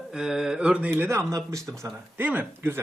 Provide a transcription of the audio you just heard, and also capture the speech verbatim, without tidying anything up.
E, örneğiyle de anlatmıştım sana. Değil mi? Güzel.